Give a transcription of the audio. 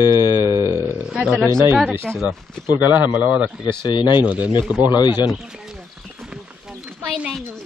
Nad ei näinud vist seda. Tulge lähemale, vaadake, kes ei näinud, et milline pohlahõis on. Ma ei näinud.